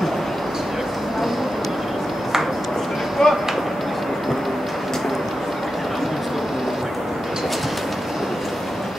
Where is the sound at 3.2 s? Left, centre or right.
Centre.